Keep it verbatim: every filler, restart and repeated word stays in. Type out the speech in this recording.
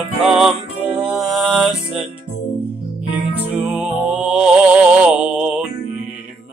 Compass and King to all.